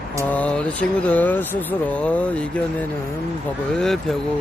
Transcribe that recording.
우리 친구들 스스로 이겨내는 법을 배우고.